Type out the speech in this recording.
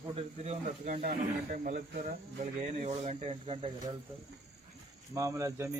ಕೊಟ್ಟಿರ್ತೀರಿ, ಒಂದು 10 ಗಂಟೆ 11 ಗಂಟೆಗೆ ಮಲಗ್ತಾರೆ. ಬೆಳಗ್ಗೆ ಏನು 7 ಗಂಟೆ 8 ಗಂಟೆಗೆ ಎದ್ದೇಳ್ತಾರೆ. ಮಾಮೂಲಿ ಜಮೀನು.